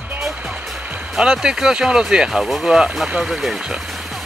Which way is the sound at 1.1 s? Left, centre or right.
Centre.